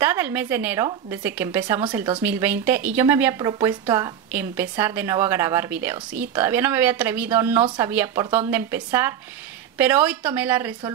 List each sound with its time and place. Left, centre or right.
0.0 s speech: centre
7.6 s speech: centre